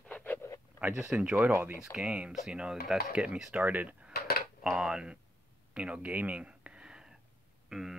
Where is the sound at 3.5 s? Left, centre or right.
Right.